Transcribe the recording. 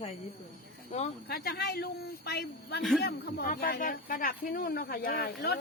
เนาะ เขาจะให้ลุงไปวังเยี่ยมเขาบอก เอาไป ยายแล้ว ประดับที่นู่นเนาะค่ะยาย รถ